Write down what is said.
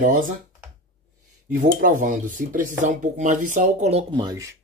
E vou provando. Se precisar um pouco mais de sal, eu coloco mais.